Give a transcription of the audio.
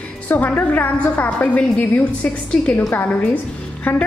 So 100 grams of apple will give you 60 kilocalories. 100